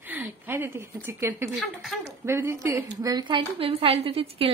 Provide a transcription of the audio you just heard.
ଖାଇଦେ ଟିକେ chicken. Baby, baby ଖାଇଲୁ, ବେବି ଖାଇଲୁ ଟିକେ ଚିକେନ।